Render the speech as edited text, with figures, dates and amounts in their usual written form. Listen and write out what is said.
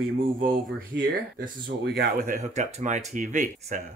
We move over here. This is what we got with it hooked up to my TV. So